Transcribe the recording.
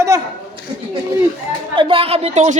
Ay baka bitusin.